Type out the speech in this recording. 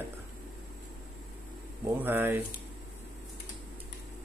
42.